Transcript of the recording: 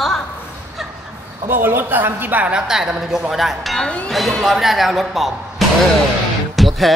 เขาบอกว่ารถจะทำกี่บาทแล้วแต่มันจะยกล้อได้ถ้ายกล้อไม่ได้แล้วรถปลอม เออรถแท้